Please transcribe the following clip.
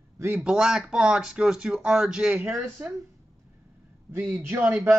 The black box goes to RJ Harrison. The Johnny